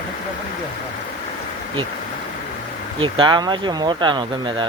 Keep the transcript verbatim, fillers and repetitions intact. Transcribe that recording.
એ કામ હશે મોટાનો ગમે તારે.